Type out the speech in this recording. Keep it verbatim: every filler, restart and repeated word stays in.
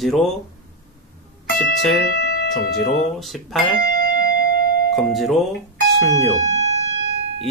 십칠, 중지로 십팔, 검지로 십육.